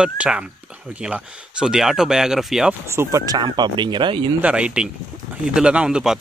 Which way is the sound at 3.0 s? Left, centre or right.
Right.